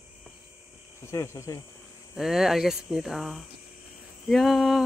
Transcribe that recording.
서세요, 서세요. 네, 알겠습니다. 이야.